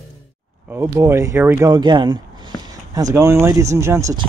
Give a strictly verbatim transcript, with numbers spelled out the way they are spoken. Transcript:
Oh boy, here we go again. How's it going, ladies and gents? It's